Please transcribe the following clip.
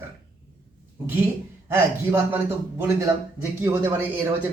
ঘি, হ্যাঁ ঘি ভাত মানে তো বলে দিলাম যে কি হতে পারে, এর হচ্ছে।